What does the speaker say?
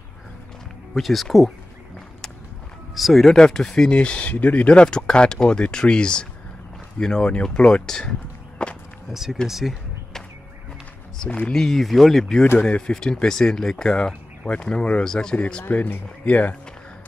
Which is cool. So you don't have to finish, you don't have to cut all the trees, you know, on your plot, as you can see. So you leave, you only build on a 15%, like what Memory was actually explaining. Yeah.